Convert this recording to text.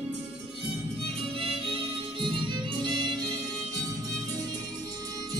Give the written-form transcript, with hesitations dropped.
(no speech)